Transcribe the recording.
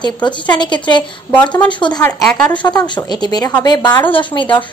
প্রতিষ্ঠানের ক্ষেত্রে বর্তমান সুদহার 11%, এটি বেড়ে হবে 12.10।